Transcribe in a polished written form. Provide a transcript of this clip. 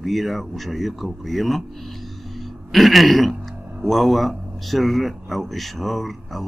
كبيرة وشيقة وقيمة، وهو سر أو إشهار أو.